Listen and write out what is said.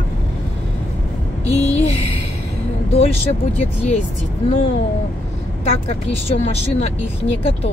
И дольше будет ездить. Но так как еще машина их не готова.